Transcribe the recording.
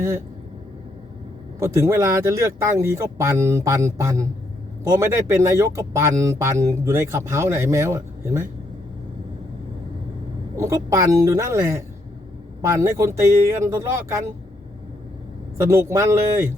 ฮะ พอถึงเวลาจะเลือกตั้งทีก็ปั่นปั่นปั่น พอไม่ได้เป็นนายกก็ปั่นปั่นอยู่ในคลับเฮาส์ไหนแมวอ่ะเห็นไหม มันก็ปั่นอยู่นั่นแหละ ปั่นให้คนตีกันทะเลาะกัน สนุกมันเลย